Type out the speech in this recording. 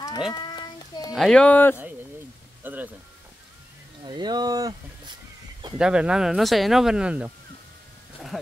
¿Eh? Adiós. Ay, ay, ay. Otra vez. Adiós. Está Fernando, no se llenó Fernando.